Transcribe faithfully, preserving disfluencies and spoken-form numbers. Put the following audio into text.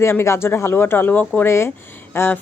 আমি গাজরের হালুয়া টালুয়া করে।